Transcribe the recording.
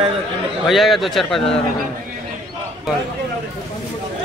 हो जाएगा 2-4-5 हज़ार रुपये में।